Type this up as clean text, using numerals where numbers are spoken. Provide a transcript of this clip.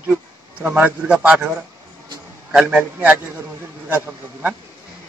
तर मलाई दुर्गा पाठ गर। कालीमाईले पनि आज्ञा गर्नुहुन्छ दुर्गा सप्तशतीमा।